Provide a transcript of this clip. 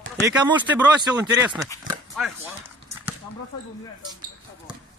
И кому ж ты бросил, интересно? Там бросать был нереально.